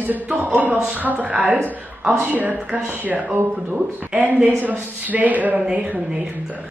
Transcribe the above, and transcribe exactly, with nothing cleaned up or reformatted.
Ziet er toch ook wel schattig uit als je het kastje open doet. En deze was twee euro negenennegentig.